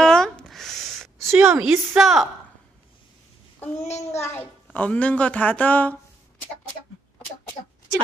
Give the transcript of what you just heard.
수염 있어. 없는 거 할. 없는 거 닫어.